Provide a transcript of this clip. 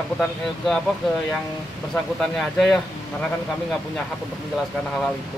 Ke yang bersangkutannya aja ya, karena kan kami nggak punya hak untuk menjelaskan hal-hal itu.